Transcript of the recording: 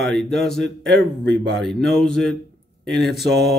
Everybody does it. Everybody knows it. And it's all